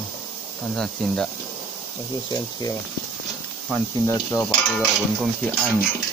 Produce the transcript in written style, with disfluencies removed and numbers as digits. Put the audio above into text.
换上新的。那是先贴嘛。换新的之后，把这个温控器按。